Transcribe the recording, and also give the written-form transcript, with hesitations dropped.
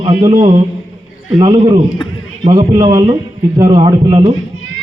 అందులో నలుగురు మగపిల్ల వాళ్ళు, ఇద్దరు ఆడపిల్లలు.